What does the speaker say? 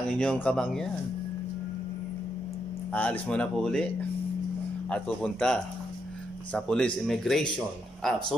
Ang inyong kamangyan. Aalis muna po uli at pupunta sa police immigration.